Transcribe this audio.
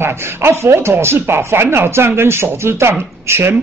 而佛陀是把烦恼障跟所知障全。